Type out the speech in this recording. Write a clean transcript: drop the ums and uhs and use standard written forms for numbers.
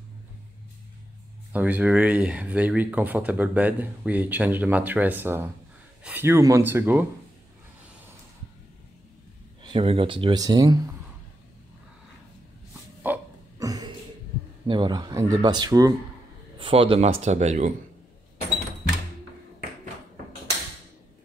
So it's a very, very comfortable bed. We changed the mattress a few months ago. Here we got the dressing. Oh. Et voilà. And the bathroom for the master bedroom.